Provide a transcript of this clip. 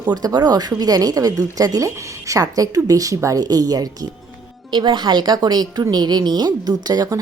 করতে পারো, অসুবিধা নেই, তবে দুধটা দিলে স্বাদটা একটু বেশি বাড়ে, এই আর কি। এবার হালকা করে একটু নেড়ে নিয়ে দুধটা যখন